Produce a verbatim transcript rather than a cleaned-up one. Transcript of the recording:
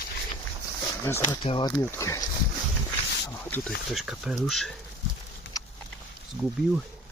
Wezmę te ładniutkie. O, tutaj ktoś kapelusz zgubił.